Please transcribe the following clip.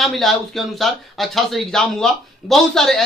मिला है उसके अनुसार अच्छा से एग्जाम हुआ। बहुत सारे।